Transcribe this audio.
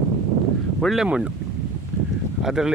ಒಳ್ಳೆ ಮಣ್ಣು. ಅದರಲ್ಲಿ.